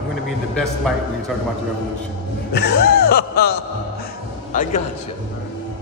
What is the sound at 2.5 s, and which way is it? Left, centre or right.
Music, left.